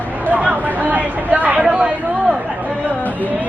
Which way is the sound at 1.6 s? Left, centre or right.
Right.